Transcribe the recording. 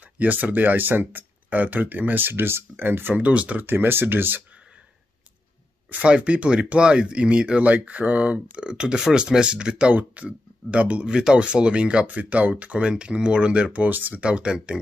Yesterday I sent 30 messages, and from those 30 messages, 5 people replied to the first message without following up, without commenting more on their posts, without anything.